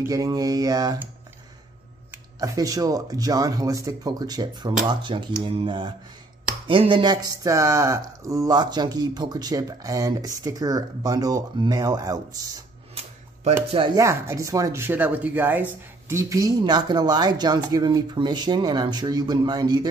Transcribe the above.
Getting a official John Holistic Poker Chip from Lockjunkie in the next Lockjunkie Poker Chip and sticker bundle mail outs. But yeah, I just wanted to share that with you guys. DP, not gonna lie, John's given me permission, and I'm sure you wouldn't mind either.